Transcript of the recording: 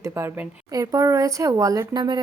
পারবেন। এরপর রয়েছে ওয়ালেট নামের।